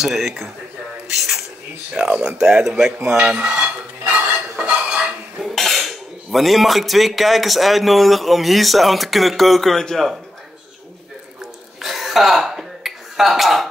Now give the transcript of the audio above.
Ik. Ja man, tijden weg man. Wanneer mag ik twee kijkers uitnodigen om hier samen te kunnen koken met jou?